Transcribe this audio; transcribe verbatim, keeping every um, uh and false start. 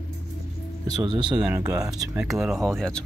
This one's also gonna go. I have to make a little hole here to